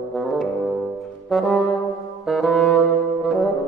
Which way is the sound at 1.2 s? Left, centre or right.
Centre.